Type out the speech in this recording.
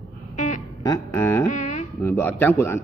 អា អាបើអត់ចាំកូនអាន។